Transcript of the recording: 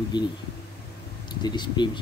Begini. Kita display.